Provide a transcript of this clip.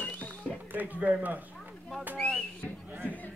Thank you very much. My bad.